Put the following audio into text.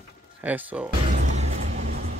Eso.